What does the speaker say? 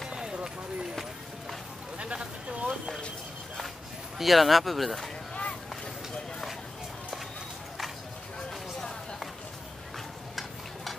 Ini jalan apa berarti?